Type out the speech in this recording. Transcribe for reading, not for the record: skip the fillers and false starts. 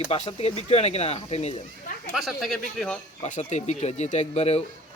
বাসার থেকে বিক্রি হয় নাকি না হাটে নিয়ে যান? বাসার থেকে বিক্রি হয়। বাসার থেকে বিক্রি হয়, যেহেতু একবারে।